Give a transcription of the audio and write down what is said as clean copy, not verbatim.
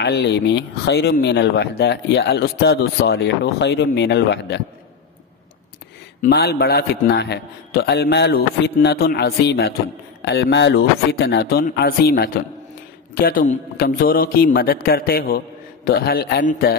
मुअल्लिमी खैरुम मिनल वहदा या अल उस्तादु सालिहु खैरुम मिनल वहदा। माल बड़ा फितना है, तो अल मालु फितनतुन अज़ीमतुन, अल मालु फितनतुन अज़ीमतुन। क्या तुम कमज़ोरों की मदद करते हो? तो हल अंत।